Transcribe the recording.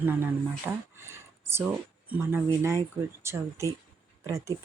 అనమాట. సో మన వినాయక చవితి ప్రతి.